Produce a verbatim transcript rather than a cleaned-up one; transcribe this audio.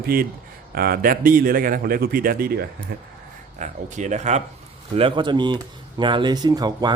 พี่ แดดดี้เลยแล้วกันนะผมเรียกคุณพี่แดดดี้ดีกว่า อ่าโอเคนะครับ แล้วก็จะมีงานเรซินเขากวาง